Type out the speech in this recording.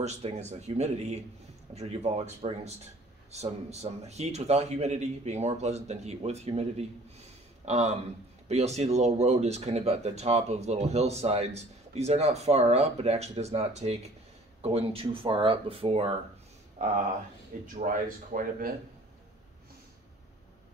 Worst thing is the humidity. I'm sure you've all experienced some heat without humidity being more pleasant than heat with humidity. But you'll see the little road is kind of at the top of little hillsides. These are not far up, but it actually does not take going too far up before it dries quite a bit.